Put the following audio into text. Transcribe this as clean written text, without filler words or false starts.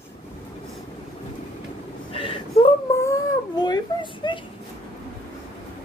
ও মা, ভয় পাইছি।